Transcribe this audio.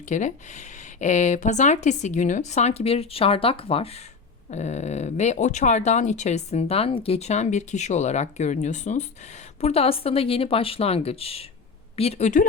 Kere. Pazartesi günü sanki bir çardak var ve o çardağın içerisinden geçen bir kişi olarak görünüyorsunuz. Burada aslında yeni başlangıç, bir ödül.